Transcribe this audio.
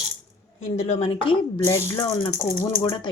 ఇందులో మనకి బ్లడ్లో ఉన్న కొవ్వును కూడా.